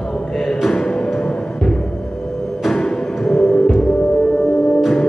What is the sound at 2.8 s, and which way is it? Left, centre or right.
Music, centre.